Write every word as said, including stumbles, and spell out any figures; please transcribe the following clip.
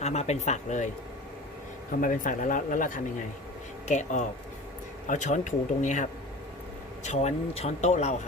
เอามาเป็นฝักเลย พอมาเป็นฝักแล้วเราแล้วเราทำยังไง แกะออก เอาช้อนถูตรงนี้ครับ ช้อนช้อนโต๊ะเราครับ